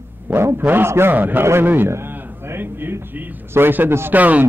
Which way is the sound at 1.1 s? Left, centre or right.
Right.